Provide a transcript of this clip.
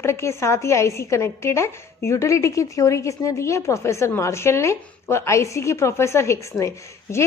के साथ ही IC connected है। यूटिलिटी की थ्योरी किसने दी है? प्रोफेसर मार्शल ने, और आईसी की प्रोफेसर हिक्स ने। ये।